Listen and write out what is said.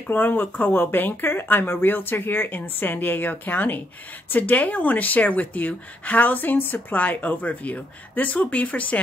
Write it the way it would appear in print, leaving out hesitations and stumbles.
McLaurin with Coldwell Banker. I'm a realtor here in San Diego County. Today I want to share with you housing supply overview. This will be for San